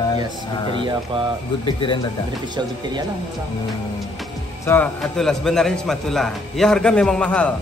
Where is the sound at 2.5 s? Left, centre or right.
Centre.